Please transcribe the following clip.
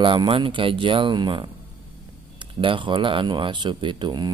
Laman kajalma dakhala anu asup itu.